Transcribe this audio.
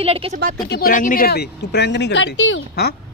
लड़के से बात करके बोला कि प्रैंक नहीं करती तू? प्रैंक नहीं करती? करती हूँ। हाँ।